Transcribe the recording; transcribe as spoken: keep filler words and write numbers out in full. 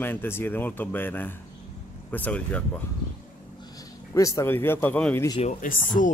Si vede molto bene questa codifica qua. Questa codifica qua, come vi dicevo, è solo